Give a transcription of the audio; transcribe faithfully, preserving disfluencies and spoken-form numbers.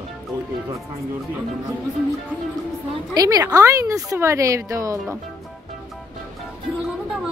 O uzaktan gördü, yakından. Kırmızı McQueen'lerim zaten. Emir, aynısı var evde oğlum. Kiralanı da var.